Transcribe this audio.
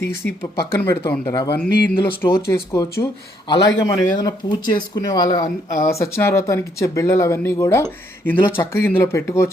తీసి పక్కన పెడుతూ ఉంటారు. అవన్నీ ఇందులో స్టోర్ చేసుకోవచ్చు. అలాగే మనం ఏదైనా పూజ చేసుకునే వాళ్ళ సత్యనారాయణ వ్రతానికి ఇచ్చే బిళ్ళలు అవన్నీ కూడా ఇందులో చక్కగా ఇందులో పెట్టుకోవచ్చు.